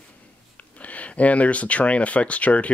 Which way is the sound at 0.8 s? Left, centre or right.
Left.